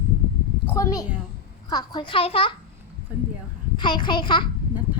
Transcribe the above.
คนมี เดียว ค่ะคนใครคะ คนเดียวค่ะ ใครใครคะ นัท